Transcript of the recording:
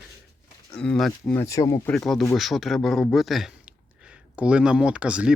На цьому прикладу ви що треба робити, коли намотка зліплена?